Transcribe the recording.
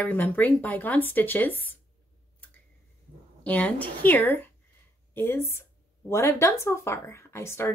Remembering Bygone Stitches. And here is what I've done so far. I started